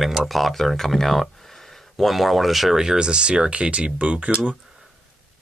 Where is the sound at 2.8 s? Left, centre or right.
Right.